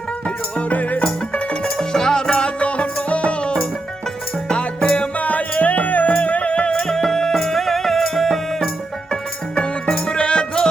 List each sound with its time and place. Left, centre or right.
0.7 s music: left
1.3 s music: centre
2.6 s music: left
6.8 s music: centre
9.6 s music: left